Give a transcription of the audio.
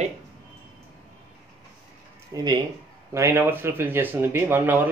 ఇది 9 అవర్స్లో ఫిల్ చేస్తుంది బి, 1 అవర్.